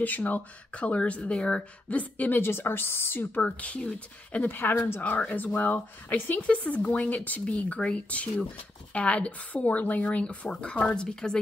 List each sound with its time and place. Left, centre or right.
0.0 s speech: left
2.4 s speech: left
5.0 s speech: left